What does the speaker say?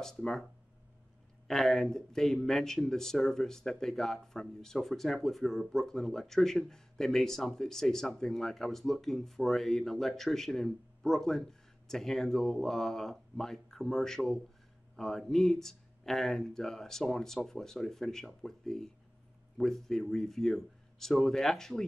Customer, and they mention the service that they got from you. So for example, if you're a Brooklyn electrician, they may say something like, I was looking for an electrician in Brooklyn to handle my commercial needs, and so on and so forth. So they finish up with the review. So they actually